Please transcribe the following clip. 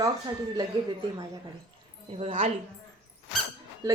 ब्लॉगसाठी ती लगेच येते माझ्याकडे. हे बघा, आली.